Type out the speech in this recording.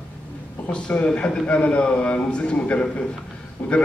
بخصوص لحد الآن أنا مازلت مدرب.